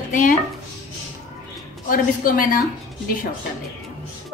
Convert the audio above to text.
हैं और अब इसको मैं ना डिश आउट कर लेती हूँ।